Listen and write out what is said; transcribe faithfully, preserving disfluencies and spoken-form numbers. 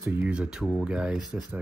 To use a tool, guys, just to